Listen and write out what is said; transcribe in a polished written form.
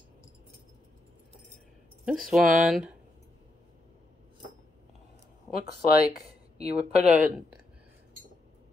This one looks like you would put a